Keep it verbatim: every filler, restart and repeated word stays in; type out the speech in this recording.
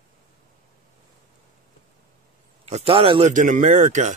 I thought I lived in America.